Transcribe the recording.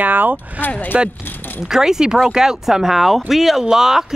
Now, the Gracie broke out somehow. We lock